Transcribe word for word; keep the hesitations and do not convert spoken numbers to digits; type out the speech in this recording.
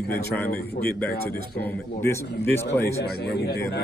Been trying to get back to this moment, this this place, like where we've been.